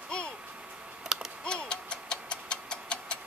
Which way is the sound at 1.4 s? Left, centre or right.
Left.